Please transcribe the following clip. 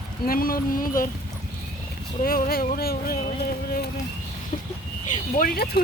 নে মনো ধর। ওরে ওরে ওরে ওরে ওরে ওরে ওরে। বড়িটা।